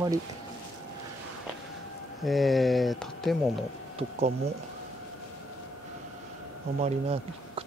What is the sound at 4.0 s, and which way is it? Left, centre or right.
Speech, centre.